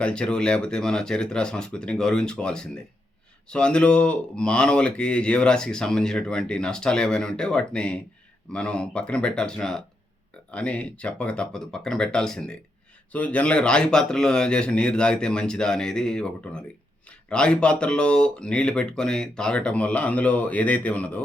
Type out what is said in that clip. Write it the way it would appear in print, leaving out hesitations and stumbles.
Culture లేకపోతే మన చరిత్ర, సంస్కృతిని గౌరవించుకోవాల్సిందే. సో, అందులో మానవులకి, జీవరాశికి సంబంధించినటువంటి నష్టాలు ఏమైనా ఉంటే వాటిని మనం పక్కన పెట్టాల్సిన అని చెప్పక తప్పదు. పక్కన పెట్టాల్సిందే. సో, జనరల్గా రాగి పాత్రలో చేసిన నీరు తాగితే మంచిదా అనేది ఒకటున్నది. రాగి పాత్రలో నీళ్లు పెట్టుకొని తాగటం వల్ల అందులో ఏదైతే ఉన్నదో.